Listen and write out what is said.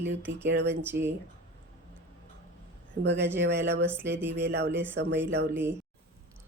होती केळवणची. बघा, जेवायला बसले, दिवे लावले, समई लावली.